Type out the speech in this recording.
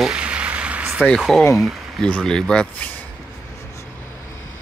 Stay home usually, but.